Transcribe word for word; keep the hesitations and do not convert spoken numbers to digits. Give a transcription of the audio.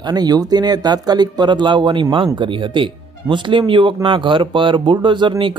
અને યુવતીને તાત્કાલિક પરત લાવવાની માંગ કરી હતી. મુસ્લિમ યુવકના ઘર પર બુલડોઝરની.